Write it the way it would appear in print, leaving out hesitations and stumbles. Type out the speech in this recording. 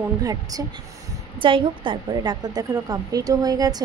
Phone ঘাঁটছে। যাই হোক, তারপরে ডাক্তার দেখানো কমপ্লিটও হয়ে গেছে।